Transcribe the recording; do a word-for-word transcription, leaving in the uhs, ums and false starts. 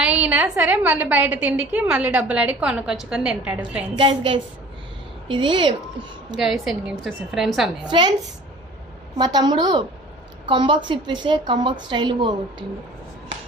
అయినా సరే మళ్ళీ బయట తిండికి మళ్ళీ డబ్బులు అడిగి కొనుక్కొచ్చుకొని తింటాడు friends. Guys guys ఇది గైస్ ఫ్రెండ్స్ అన్నీ. ఫ్రెండ్స్, మా తమ్ముడు కంబాక్స్ ఇప్పిస్తే కంబాక్స్ స్టైల్ పోగొట్టిండు.